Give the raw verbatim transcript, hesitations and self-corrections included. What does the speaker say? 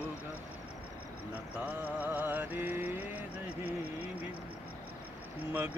होगा न तारे रहेंगे मगर।